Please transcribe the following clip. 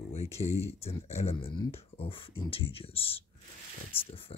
Where k is an element of integers. That's the first.